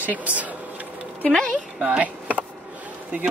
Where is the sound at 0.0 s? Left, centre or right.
Right.